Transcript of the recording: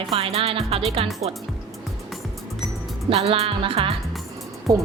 Wi-Fi ได้นะคะ ด้วยการกด ด้านล่างนะคะ ปุ่ม